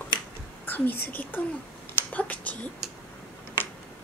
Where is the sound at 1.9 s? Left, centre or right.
Left.